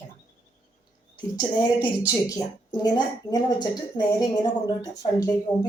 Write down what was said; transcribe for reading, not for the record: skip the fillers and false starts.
തിരിച്ച് നേരെ തിരിച്ച് വെക്കുക. ഇങ്ങനെ ഇങ്ങനെ വെച്ചിട്ട് നേരെ ഇങ്ങനെ കൊണ്ടുപോയിട്ട് ഫ്രണ്ടിലേക്ക് പോകുമ്പോൾ.